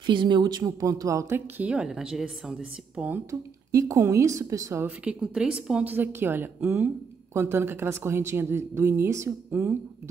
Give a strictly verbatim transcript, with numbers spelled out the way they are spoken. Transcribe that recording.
Fiz o meu último ponto alto aqui, olha, na direção desse ponto. E com isso, pessoal, eu fiquei com três pontos aqui, olha, um, contando com aquelas correntinhas do, do início, um,